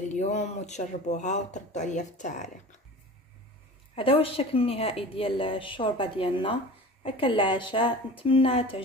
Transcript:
اليوم وتجربوها وتردوا عليا في التعاليق. هذا هو الشكل النهائي ديال الشوربة ديالنا هكا العشاء. نتمنى.